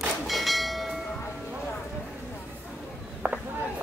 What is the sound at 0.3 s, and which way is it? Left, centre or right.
Train, centre.